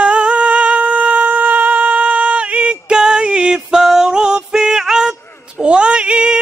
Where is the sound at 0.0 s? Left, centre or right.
Right.